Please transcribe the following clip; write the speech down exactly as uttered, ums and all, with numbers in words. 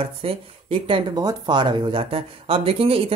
अर्थ से एक टाइम पे बहुत फार अवे हो जाता है। आप देखेंगे इतना।